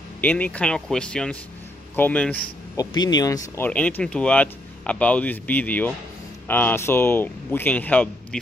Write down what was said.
Any kind of questions, comments, opinions, or anything to add about this video, so we can help.